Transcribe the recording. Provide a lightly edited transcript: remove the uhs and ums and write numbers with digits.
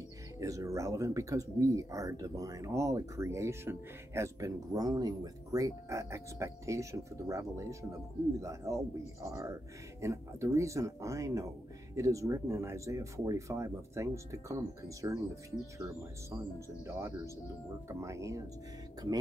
Is irrelevant because we are divine. All of creation has been groaning with great expectation for the revelation of who the hell we are. And the reason I know, it is written in Isaiah 45 of things to come concerning the future of my sons and daughters and the work of my hands.